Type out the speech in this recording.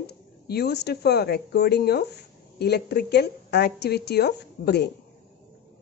Used for recording of electrical activity of brain.